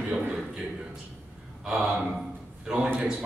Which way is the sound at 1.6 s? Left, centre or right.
Centre.